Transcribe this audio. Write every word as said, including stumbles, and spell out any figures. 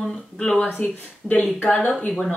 Un glow así delicado y bueno,